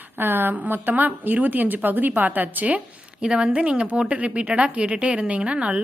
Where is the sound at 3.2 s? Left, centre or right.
Centre.